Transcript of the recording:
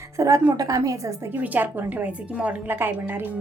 सर्वात मोठं काम हेच असतं की विचार करून ठेवायचं की मॉर्निंगला काय बनणार.